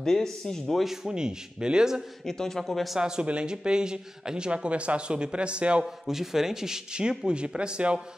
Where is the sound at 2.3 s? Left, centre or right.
Centre.